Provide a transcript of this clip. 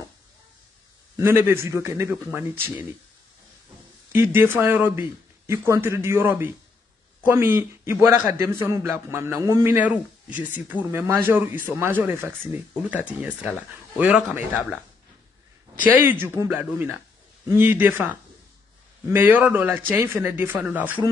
Ne bɛ vidéo kɛ, ne bɛ kuma ni tiɲɛ de. I défend yɔrɔ bɛ yen, i contredit yɔrɔ bɛ yen. Komi i bɔra ka denmisɛnninw bila kuma min na, n ko mineurs, je suis pour, mais majeur, ils sont majeurs et vaccinés, olu ta t'i ɲɛ sira la. O yɔrɔ kama i t'a bila. Cɛ y'i jukun bila don min na, n y'i défend, mais yɔrɔ dɔ la, cɛ in fɛnɛ défend don a furu.